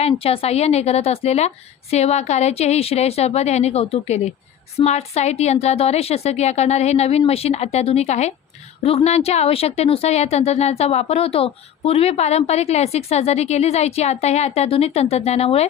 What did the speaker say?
यांच्या साह्याने करत असलेल्या सेवा कार्याचेही श्रेयस तळपदे यांनी कौतुक केले. स्मार्ट साईट यंत्राद्वारे शस्त्रक्रिया करणारे हे नवीन मशीन अत्याधुनिक आहे. रुग्णांच्या आवश्यकतेनुसार या तंत्रज्ञानाचा वापर होतो. पूर्वी पारंपरिक लॅसिक सर्जरी केली जायची. आता ह्या अत्याधुनिक तंत्रज्ञानामुळे.